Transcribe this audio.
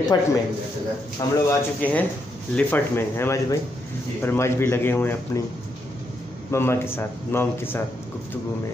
Lift में हम लोग आ चुके हैं, लिफट में है माजिद भाई, और माजिद भी लगे हुए हैं अपनी मम्मा के साथ, मॉम के साथ गुफ्तगू में।